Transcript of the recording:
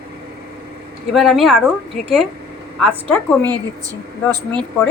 এবার আমি আরও ঢেকে আঁচটা কমিয়ে দিচ্ছি। 10 মিনিট পরে।